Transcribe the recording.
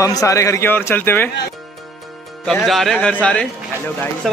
हम सारे घर की ओर चलते हुए, तो हम जा रहे हैं घर सारे।